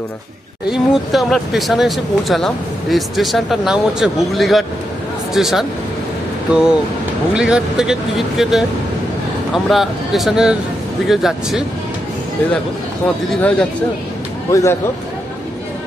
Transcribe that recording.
না। এই মুহূর্তে আমরা স্টেশনে এসে পৌঁছালাম। এই স্টেশনটার নাম হচ্ছে হুগলিঘাট স্টেশন। তো হুগলিঘাট থেকে টিকিট কেটে আমরা স্টেশনের দিকে যাচ্ছি। এই দেখো তোমার দিদিভাই যাচ্ছে, ওই দেখো।